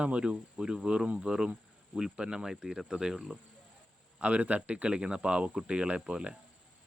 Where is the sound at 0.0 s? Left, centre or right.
Right.